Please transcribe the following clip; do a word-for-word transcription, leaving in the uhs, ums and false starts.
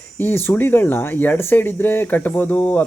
ಈ ಸುಳಿಗಳನ್ನ ಎರಡು ಸೈಡ್ ಇದ್ದರೆ ಕಟ್ಬೋದು.